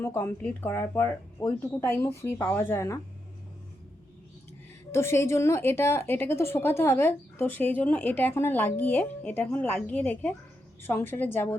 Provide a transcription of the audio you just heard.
Complete করার পর ওইটুকু টাইমও ফ্রি পাওয়া যায় না। তো সেই জন্য এটাকে তো শোকাতে হবে, তো সেই জন্য এটা এখন লাগিয়ে রেখে সংসারের যাবতীয়।